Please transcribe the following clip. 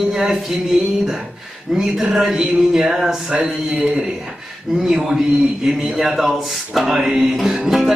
Меня, Фемида, не трави меня, Сальери, не убей меня, Толстой, не.